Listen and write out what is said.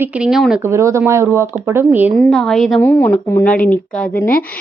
உனக்கு விரோதமாய் உருவாக்கப்படும் எந்த ஆயுதமும் உனக்கு முன்னாடி நிற்காதுன்னு.